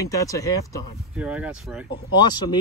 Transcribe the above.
Think that's a half dime. Here, I got spray. Awesome.